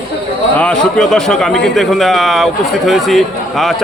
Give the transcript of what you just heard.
সুপ্রিয় দর্শক, আমি কিন্তু এখন উপস্থিত হয়েছি।